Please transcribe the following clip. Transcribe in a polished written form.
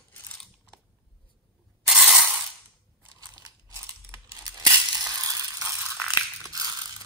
(no speech)